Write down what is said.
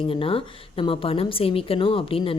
நம்ம பணம் சேமிக்கணும் அப்படின்னு.